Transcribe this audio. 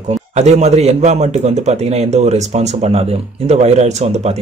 அதே மாதிரி என்வாயர்மெண்ட்டுக்கு வந்து பார்த்தீங்கன்னா எந்த ஒரு ரெஸ்பான்ஸும் பண்ணாது. இந்த வைராய்ட்ஸும் வந்து பார்த்தீங்கன்னா.